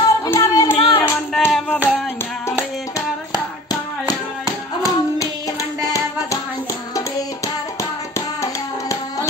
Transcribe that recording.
Mummy वंडे बधाइयां वे घर काका आया। मम्मी वंडे बधाइयां वे घर काका आया।